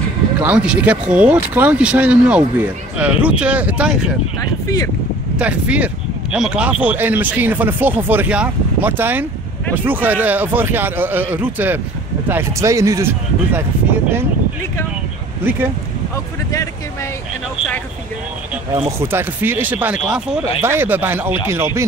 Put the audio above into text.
Clowntjes, ik heb gehoord, clowntjes zijn er nu ook weer. Route Tijger. Tijger 4. Tijger 4. Helemaal klaar voor. En misschien van de vlog van vorig jaar. Martijn was vroeger, vorig jaar route Tijger 2 en nu dus route Tijger 4. En? Lieke. Lieke. Ook voor de derde keer mee en ook Tijger 4. Helemaal goed. Tijger 4 is er bijna klaar voor. Wij hebben bijna alle kinderen al binnen.